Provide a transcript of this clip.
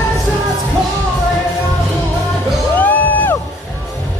Just calling out to.